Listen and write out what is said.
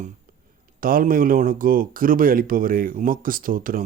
தாழ்மை உள்ளவனுக்கோ கிருபை அளிப்பவரே, உமக்கு ஸ்தோத்திரம்.